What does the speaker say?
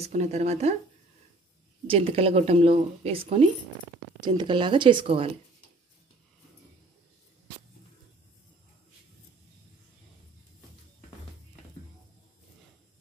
వేసుకున్న తర్వాత జంతికల గొట్టంలో వేసుకొని జంతికల్లాగా చేసుకోవాలి.